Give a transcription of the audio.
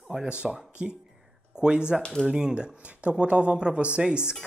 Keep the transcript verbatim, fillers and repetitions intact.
Olha só que coisa linda. Então, como eu estava falando para vocês,